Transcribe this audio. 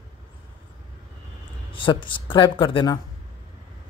Subscribe कर देना।